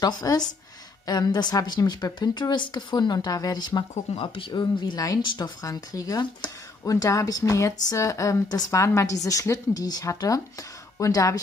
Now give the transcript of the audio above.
Stoff ist. Das habe ich nämlich bei Pinterest gefunden und da werde ich mal gucken, ob ich irgendwie Leinstoff rankriege. Und da habe ich mir jetzt, das waren mal diese Schlitten, die ich hatte. Und da habe ich